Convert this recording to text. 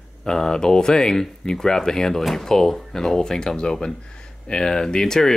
The whole thing, you grab the handle and you pull, and the whole thing comes open. And the interior